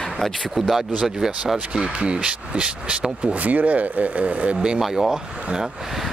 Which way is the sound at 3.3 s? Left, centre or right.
Right.